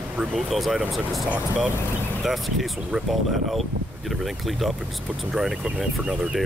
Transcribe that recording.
Remove those items I just talked about. If that's the case, we'll rip all that out, get everything cleaned up, and just put some drying equipment in for another day.